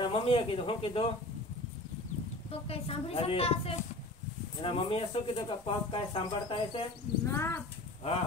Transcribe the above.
મમ્મીએ કીધું, શું કીધું? તો કઈ સાંભળી શકતા હશે? એના મમ્મીએ શું કીધું કે પગ કાંઈ સાંભળતા હશે? ના. હા.